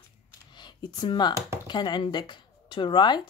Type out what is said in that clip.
يتسمى كان عندك to write.